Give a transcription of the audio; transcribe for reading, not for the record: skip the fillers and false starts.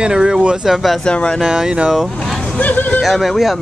In the Real Wood 757 right now, you know. I mean, we have.